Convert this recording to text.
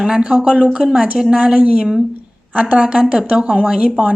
จากนั้นเขาก็ลุกขึ้นมาเช็ดหน้าและยิ้ม อัตราการเติบโตของหวังอี้ป๋อ